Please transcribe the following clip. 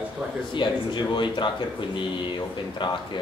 Tracker? Sì, aggiungevo i tracker, quelli Open Tracker.